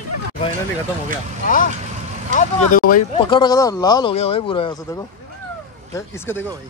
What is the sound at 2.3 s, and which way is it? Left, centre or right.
Vehicle, left.